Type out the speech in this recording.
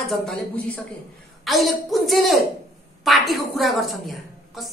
जनताले बुझिसके। अहिले कुन चाहिँले पार्टीको कुरा गर्छन् यहाँ?